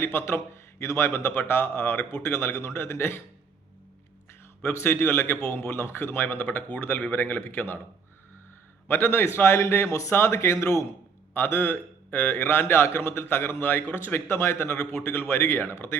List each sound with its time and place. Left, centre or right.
0.3 s a man's voice: left
1.1 s a man's voice: left
4.7 s a man's voice: left
8.9 s a man's voice: left
11.3 s a man's voice: left